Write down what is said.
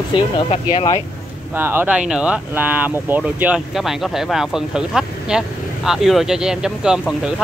Xíu nữa khách ghé lấy. Và ở đây nữa là một bộ đồ chơi, các bạn có thể vào phần thử thách nhé, yeudochoitrem.com phần thử thách.